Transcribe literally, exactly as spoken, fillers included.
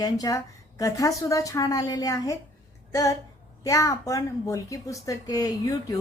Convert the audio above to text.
यांच्या कथासुद्धा छान आलेल्या आहेत. तर त्या आपण बोलकी पुस्तके यूट्यूब.